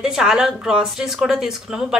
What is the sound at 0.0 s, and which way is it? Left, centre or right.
A woman's voice, centre.